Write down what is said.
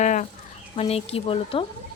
মানে কি বলতো?